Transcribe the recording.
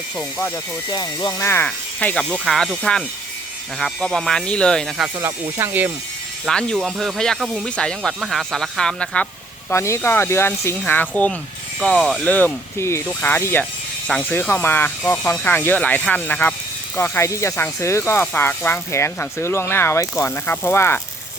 ส่งก็จะโทรแจ้งล่วงหน้าให้กับลูกค้าทุกท่าน นะครับ ก็ประมาณนี้เลยนะครับสำหรับอู่ช่างเอ็มร้านอยู่อำเภอพยัคฆภูมิพิสัยจังหวัดมหาสารคามนะครับ ตอนนี้ก็เดือนสิงหาคมก็เริ่มที่ลูกค้าที่จะสั่งซื้อเข้ามาก็ค่อนข้างเยอะหลายท่านนะครับ ก็ใครที่จะสั่งซื้อก็ฝากวางแผนสั่งซื้อล่วงหน้าไว้ก่อนนะครับ เพราะว่า